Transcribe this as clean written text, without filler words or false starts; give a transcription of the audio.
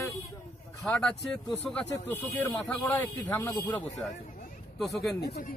খাট আছে, তোষক আছে, তোষকের মাথা গড়া একটি ভ্যামনা গোখুরা বসে আছে তোষকের নিচে।